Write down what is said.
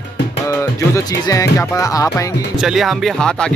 जो जो चीज़ें हैं क्या पता आ पाएंगी। चलिए हम भी हाथ आगे।